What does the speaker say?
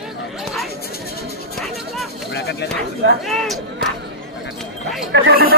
చేతులతో.